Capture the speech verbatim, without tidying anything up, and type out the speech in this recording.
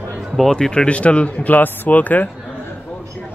बहुत ही traditional glass work है।